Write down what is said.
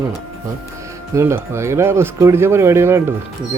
വേണം. അപ്പോൾ ഇതുണ്ടോ, ഭയങ്കര റിസ്ക് പിടിച്ച പരിപാടികളാണ് ഇതൊക്കെ.